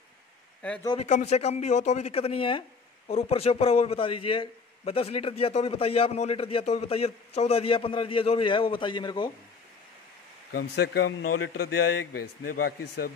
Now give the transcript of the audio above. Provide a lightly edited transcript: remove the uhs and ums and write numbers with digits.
जो भी कम से कम भी हो तो भी दिक्कत नहीं है, और ऊपर से ऊपर वो भी बता दीजिए। 10 लीटर दिया तो भी बताइए आप, 9 लीटर दिया तो भी बताइए, 14 दिया, 15 दिया, जो भी है वो बताइए मेरे को। कम से कम 9 लीटर दिया एक भैंस ने, बाकी सब।